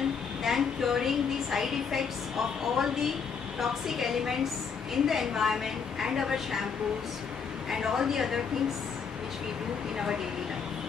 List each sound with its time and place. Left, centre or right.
0.4 s a woman's voice: centre
7.7 s a woman's voice: centre